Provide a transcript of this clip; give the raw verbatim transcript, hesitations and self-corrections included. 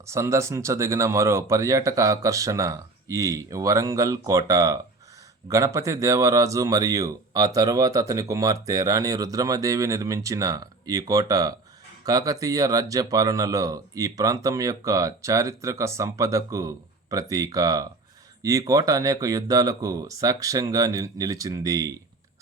సందర్శించదగిన మరో పర్యాటక ఆకర్షణ ఈ వరంగల్ కోట. గణపతి దేవరాజు మరియు ఆ తరువాత అతని కుమార్తె రాణి రుద్రమదేవి నిర్మించిన ఈ కోట కాకతీయ రాజ్య పాలనలో ఈ ప్రాంతం యొక్క చారిత్రక సంపదకు ప్రతీక. ఈ కోట అనేక యుద్ధాలకు సాక్ష్యంగా నిలిచింది.